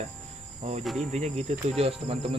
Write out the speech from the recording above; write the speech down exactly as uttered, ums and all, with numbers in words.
Oh, jadi intinya gitu tuh Jos, teman-teman.